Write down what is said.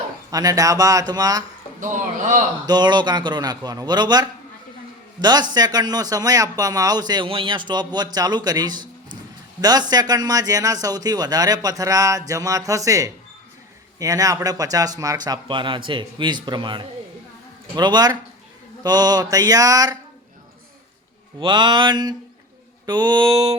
અને ડાબા હાથમાં ધોળો કાંકરો નાખવાનો, બરોબર? 10 સેકન્ડનો સમય આપવામાં આવશે. હું અહીંયા સ્ટોપ વોચ ચાલુ કરીશ. 10 સેકન્ડમાં જેના સૌથી વધારે પથરા જમા થશે એને આપણે 50 માર્ક્સ આપવાના છે ક્વિઝ પ્રમાણે, બરોબર? તો તૈયાર? 1, 2.